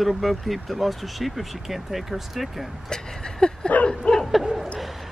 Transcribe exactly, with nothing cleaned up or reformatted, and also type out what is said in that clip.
Little Bo Peep that lost her sheep if she can't take her stick in.